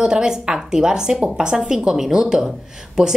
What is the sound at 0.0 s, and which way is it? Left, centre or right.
A woman's voice, centre.